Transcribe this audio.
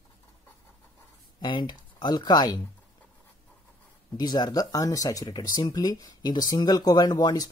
and alkyne, these are the unsaturated. Simply, if the single covalent bond is